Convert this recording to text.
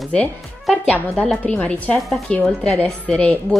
Partiamo dalla prima ricetta che, oltre ad essere